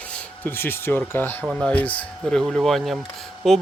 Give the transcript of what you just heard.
Тут шістерка, вона із регулюванням.